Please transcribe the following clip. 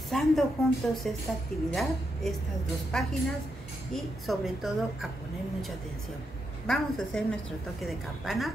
Realizando juntos esta actividad, estas dos páginas, y sobre todo a poner mucha atención. Vamos a hacer nuestro toque de campana.